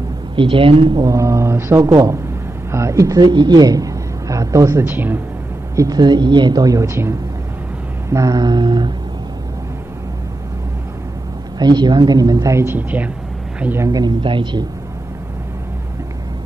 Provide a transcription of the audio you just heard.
以前我说过，一枝一叶都是情，一枝一叶都有情。那很喜欢跟你们在一起，这样，很喜欢跟你们在一起。